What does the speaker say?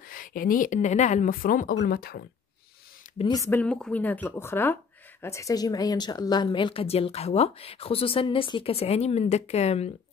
يعني النعناع المفروم أو المطحون. بالنسبة للمكونات الأخرى غتحتاجي معايا ان شاء الله المعلقة ديال القهوة، خصوصا الناس اللي كتعاني من داك.